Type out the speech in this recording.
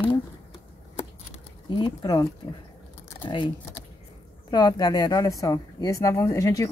E pronto. Aí. Pronto, galera, olha só. Esse a gente